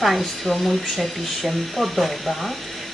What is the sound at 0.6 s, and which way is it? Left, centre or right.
Speech, centre.